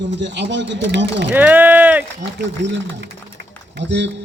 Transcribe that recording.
অনুযায়ী আবার কিন্তু মামলা হবে। আপনি ভুলেন না। অতএব।